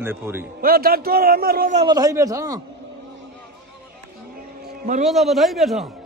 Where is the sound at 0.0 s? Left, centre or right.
Centre.